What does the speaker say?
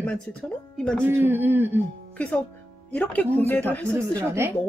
27,000원? 27,000원. 그래서 이렇게 구매를 좋다. 해서 쓰셔도 부들부들하네.